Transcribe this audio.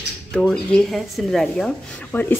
तो ये है सिनरेरिया और इस।